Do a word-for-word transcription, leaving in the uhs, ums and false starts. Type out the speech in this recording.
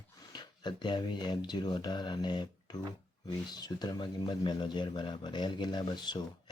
સત્યાવીસ, F zero અઢાર અને એફ ટુ વીસ. સૂત્રમાં કિંમત મેલો. ઝેડ બરાબર એલ કેટલા? બસો.